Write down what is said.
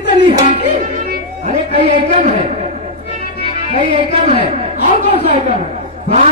इतनी हल्की? अरे कई आइटम है, कई आइटम है। और कौन सा आइटम है?